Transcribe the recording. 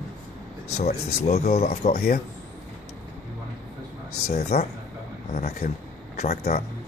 Select this logo that I've got here, save that, and then I can drag that.